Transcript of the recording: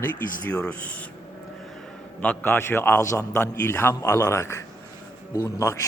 İzliyoruz. Nakkaş-ı Azam'dan ilham alarak bu nakş.